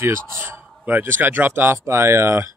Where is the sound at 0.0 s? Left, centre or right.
Right.